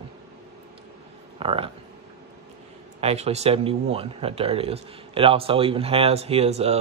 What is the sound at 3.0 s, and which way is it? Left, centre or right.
Speech, centre.